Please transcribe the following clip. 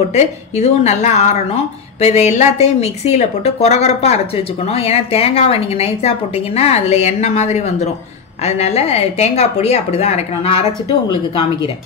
போட்டு இதுவும் நல்லா ஆறணும். இப்போ இதை எல்லாத்தையும் மிக்சியில் போட்டு கொரகொரப்பாக அரைச்சி வச்சுக்கணும். ஏன்னா தேங்காவை நீங்கள் நைஸாக போட்டிங்கன்னா அதில் எண்ணெய் மாதிரி வந்துடும். அதனால தேங்காய் பொடி அப்படி தான் அரைக்கணும். நான் அரைச்சிட்டு உங்களுக்கு காமிக்கிறேன்.